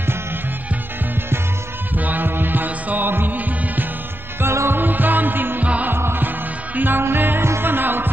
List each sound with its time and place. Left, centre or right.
2.0 s music: right
4.4 s music: right
4.7 s music: right